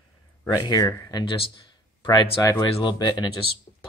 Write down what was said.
right here and just pried sideways a little bit, and it just